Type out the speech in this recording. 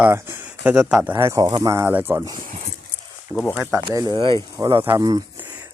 ถ้าจะตัดให้ขอเข้ามาอะไรก่อน ผมก็บอกให้ตัดได้เลย เพราะเราทำ